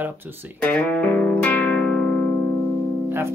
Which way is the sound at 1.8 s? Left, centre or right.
Centre.